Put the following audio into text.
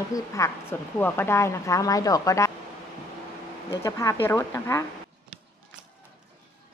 พืชผักสวนครัวก็ได้นะคะ ไม้ดอกก็ได้ เดี๋ยวจะพาไปรดนะคะ